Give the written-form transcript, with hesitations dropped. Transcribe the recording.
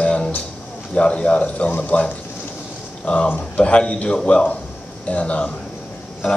And yada yada, fill in the blank. But how do you do it well? And I